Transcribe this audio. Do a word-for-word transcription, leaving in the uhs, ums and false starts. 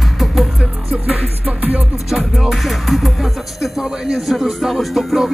To podstęp, co zrobić z patriotów czarne owce i pokazać w T V N-ie, że tożsamość to problem.